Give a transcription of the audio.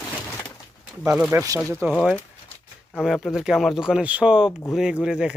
ভালো ব্যবসা যত হয়। আমি আপনাদেরকে আমার দোকানের সব ঘুরে ঘুরে দেখা।